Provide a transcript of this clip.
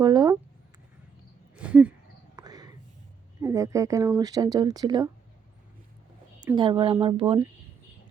হলো। দেখো এখানে অনুষ্ঠান চলছিল। তারপর আমার বোন।